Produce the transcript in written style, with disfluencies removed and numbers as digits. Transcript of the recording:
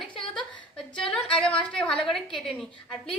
স্বাগত। চলুন আগে মাছটাকে ভালো করে কেটে নিই। আর প্লিজ।